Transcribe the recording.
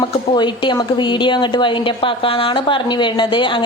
നമുക്ക് പോയിട്ട് നമുക്ക് വീഡിയോ അങ്ങോട്ട് വൈൻഡപ്പ് ആക്കാന്നാണ് പറഞ്ഞു വരുന്നത്.